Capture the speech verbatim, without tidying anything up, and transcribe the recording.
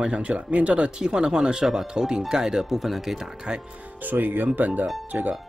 换上去了。面罩的替换的话呢，是要把头顶盖的部分呢给打开，所以原本的这个。